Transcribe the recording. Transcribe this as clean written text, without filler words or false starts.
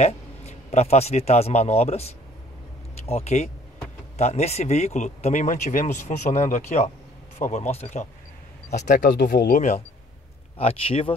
Para facilitar as manobras, ok? Tá? Nesse veículo também mantivemos funcionando aqui, ó. Por favor, mostra aqui, ó. As teclas do volume, ó, ativas.